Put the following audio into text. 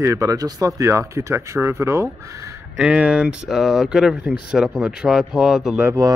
Here, but I just love the architecture of it all. And I've got everything set up on the tripod, the leveler.